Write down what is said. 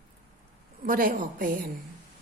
บ่ได้ออกไป